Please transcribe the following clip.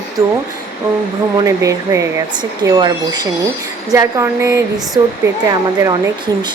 তো ভ্রমণে বের হয়ে গেছে, কেউ আর বসেনি, যার কারণে রিসোর্ট পেতে আমাদের অনেক হিমশিম।